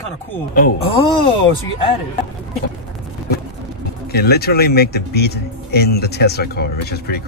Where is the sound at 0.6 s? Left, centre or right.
Left.